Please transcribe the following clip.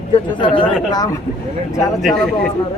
చూసారా, చాలా చాలా బాగున్నారు.